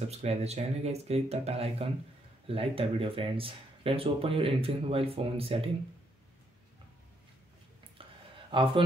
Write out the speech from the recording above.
Subscribe the channel guys, click the bell icon, like the video friends. Friends, open your Infinix mobile phone setting. After